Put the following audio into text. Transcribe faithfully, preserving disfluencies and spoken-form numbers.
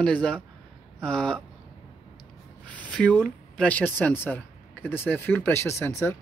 Is a uh, fuel pressure sensor. Okay, this is a fuel pressure sensor.